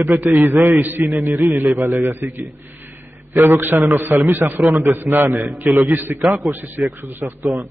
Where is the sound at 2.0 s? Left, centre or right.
Right.